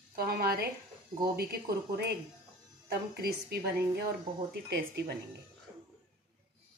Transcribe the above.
तो हमारे गोभी के कुरकुरे एकदम क्रिस्पी बनेंगे और बहुत ही टेस्टी बनेंगे।